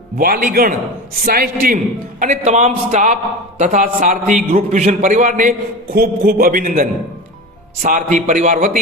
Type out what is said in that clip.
વાલીગણ, science team અને તમામ staff તથા સારથી ગ્રુપ ટ્યુશન પરિવારને ખૂબ ખૂબ અભિનંદન. સારથી પરિવાર વતી.